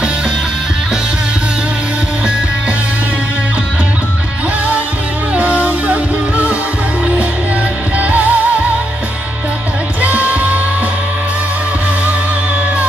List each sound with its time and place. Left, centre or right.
5.3 s music: right
8.0 s music: right
10.0 s music: right